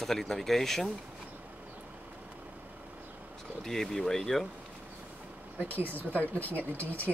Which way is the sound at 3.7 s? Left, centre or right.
Centre.